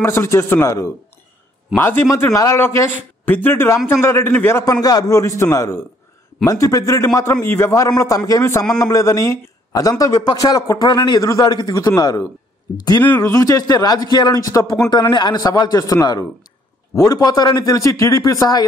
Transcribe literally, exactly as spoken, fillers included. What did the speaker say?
విమర్శలు చేస్తున్నారు. మాజీ మంత్రి నారా లోకేష్ పెద్దిరెడ్డి రామచంద్రారెడ్డిని వీరప్పన్గా అభివర్ణిస్తున్నారు. మంత్రి పెద్దిరెడ్డి మాత్రం ఈ వ్యవహారంలో తమకేమీ సంబంధం లేదని, అదంతా విపక్షాల కుట్రనని ఎదురుదాడికి దిగుతున్నారు. దీనిని రుజువు చేస్తే రాజకీయాల నుంచి తప్పుకుంటానని ఆయన సవాల్ చేస్తున్నారు. ఓడిపోతారని తెలిసి టీడీపీ సహా